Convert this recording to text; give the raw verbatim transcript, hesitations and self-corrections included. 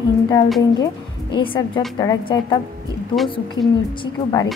हींग डाल देंगे। ये सब जब तड़क जाए तब दो सूखी मिर्ची को बारीक।